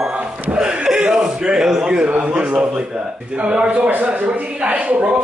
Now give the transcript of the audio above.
That was great. That was good. That was good, I love stuff like that. I already told my son, I said, what do you think in high school, bro?